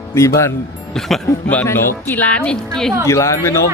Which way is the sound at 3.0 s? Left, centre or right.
Left.